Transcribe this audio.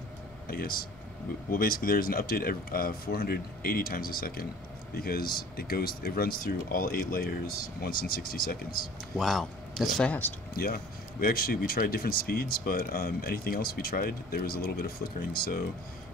I guess, well, basically there's an update every 480 times a second because it runs through all 8 layers once in 60 seconds. Wow, that's fast. Yeah. We tried different speeds, but anything else we tried, there was a little bit of flickering. So